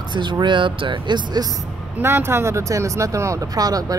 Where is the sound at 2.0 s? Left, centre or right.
Right.